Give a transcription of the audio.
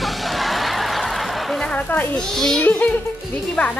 นี่นะคะแล้วก็อะไรอีกหวีกี่บาทนะ